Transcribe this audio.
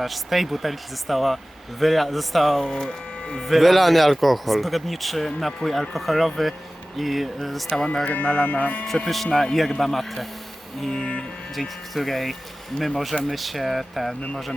Z tej butelki został Wylany alkohol. Zbrodniczy napój alkoholowy i została nalana przepyszna yerba mate, i dzięki której my możemy.